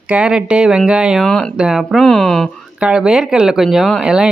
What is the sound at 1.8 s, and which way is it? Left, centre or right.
Speech, centre.